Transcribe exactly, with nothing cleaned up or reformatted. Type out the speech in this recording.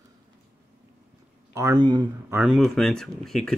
Arm, arm movement, he could.